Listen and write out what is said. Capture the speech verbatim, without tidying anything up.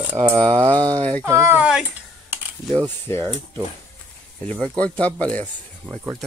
Ah, é que Ai. Deu certo. Ele vai cortar, parece. Vai cortar.